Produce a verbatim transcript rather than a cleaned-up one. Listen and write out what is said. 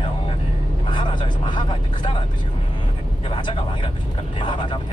네. 마하라자에서 마하가 이제 크다라는 뜻이거든요. 음. 라자가 왕이라는 뜻이니까 마하라자는.